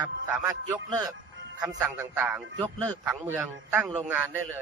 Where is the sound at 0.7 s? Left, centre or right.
Centre.